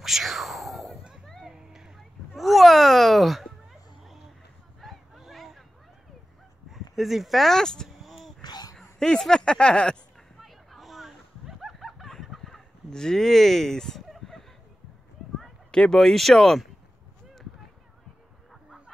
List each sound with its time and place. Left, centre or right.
0.0 s a sound: centre
1.4 s music: centre
2.3 s speech: centre
4.8 s a sound: centre
6.7 s speech: centre
8.0 s wail: centre
8.7 s speech: centre
10.4 s a sound: centre
15.7 s speech: centre